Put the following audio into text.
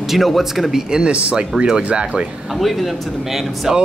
Do you know what's going to be in this burrito exactly? I'm leaving it up to the man himself.